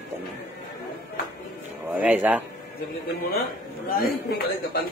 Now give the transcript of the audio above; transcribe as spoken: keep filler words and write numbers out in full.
Okay guys ha. Sablitin mo na. Balik ka.